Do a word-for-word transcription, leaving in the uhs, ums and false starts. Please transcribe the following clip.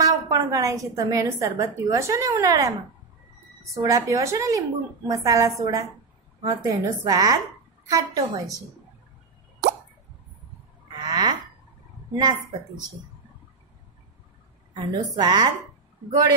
પણ ગણાય છે. તમે એનું શરબત પીવો છો ને ઉનાળામાં, સોડા પીવો છો ને, લીંબુ મસાલા સોડા, હા, તો એનો સ્વાદ ખાટો હોય છે. આ નાશપતિ છે, આનો સ્વાદ ગળ્યો.